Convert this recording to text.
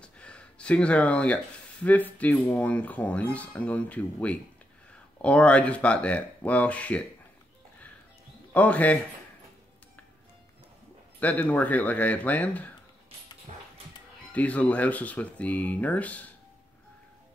Seeing as I only got 51 coins, I'm going to wait. Or I just bought that. Well, shit. Okay. That didn't work out like I had planned. These little houses with the nurse.